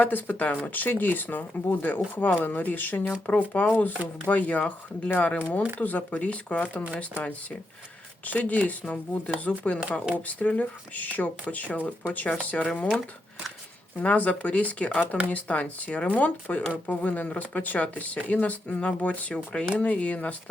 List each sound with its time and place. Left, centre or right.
0.0 s speech: left
0.7 s speech: left
8.2 s speech: left
14.0 s speech: left